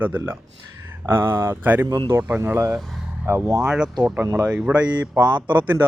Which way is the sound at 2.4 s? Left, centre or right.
Right.